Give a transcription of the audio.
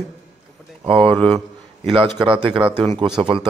और इलाज कराते कराते उनको सफलता।